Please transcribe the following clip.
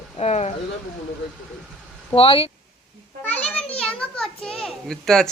அதுதான் இப்போ 300 ரூபாய்க்கு போட்டது. போய். பழைய வண்டி எங்க போச்சு? வித்தாச்சு.